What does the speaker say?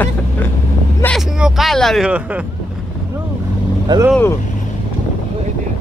Nice mo kala, dijo. Hello.